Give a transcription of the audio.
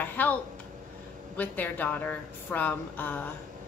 Help with their daughter from